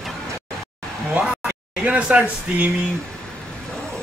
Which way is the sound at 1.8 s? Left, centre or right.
Right.